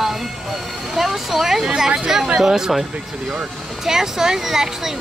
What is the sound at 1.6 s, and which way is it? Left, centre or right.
Speech, centre.